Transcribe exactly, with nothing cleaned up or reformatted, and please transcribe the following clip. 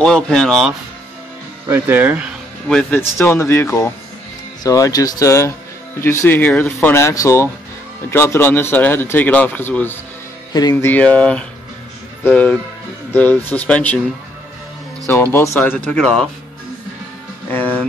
Oil pan off right there with it still in the vehicle. So I just, uh, as you see here, the front axle, I dropped it on this side. I had to take it off because it was hitting the, uh, the, the suspension. So on both sides I took it off, and